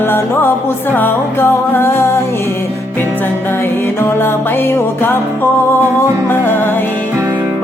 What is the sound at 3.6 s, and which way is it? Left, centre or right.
Music, left.